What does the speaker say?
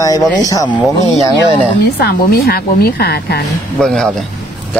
บ่มีช้ำ บ่มีหยังเลยเนี่ย บ่มีช้ำ บ่มีหัก บ่มีขาดค่ะนี่ เบิ่งครับเนี่ย ก